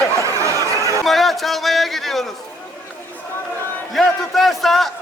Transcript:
Maya çalmaya gidiyoruz. Ya tutarsa.